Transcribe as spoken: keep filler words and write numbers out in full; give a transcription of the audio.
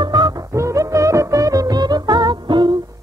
मेरी तेरी तेरी मेरी बातें।